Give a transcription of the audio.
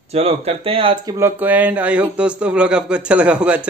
चलो करते हैं आज के ब्लॉग को and. I hope दोस्तों ब्लॉग आपको अच्छा लगा होगा। अच्छा।